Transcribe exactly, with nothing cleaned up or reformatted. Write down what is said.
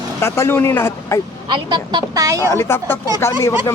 Tatalunin natin. Ay, Alitap-tap tayo. Alitap-tap po kami. Wag.